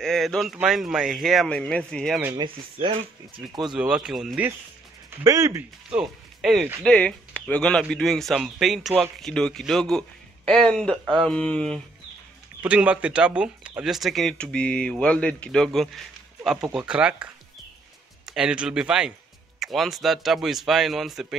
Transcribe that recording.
Don't mind my hair, my messy hair, my messy self. It's because we're working on this baby. So anyway, today we're gonna be doing some paint work kidogo kidogo and putting back the turbo. I've just taken it to be welded kidogo hapo kwa crack, and it will be fine. Once that turbo is fine, once the paint